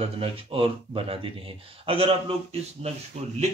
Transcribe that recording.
नक्श और बना देने हैं। अगर आप लोग इस नक्श को लिख